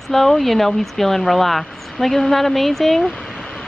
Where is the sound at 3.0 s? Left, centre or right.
Left.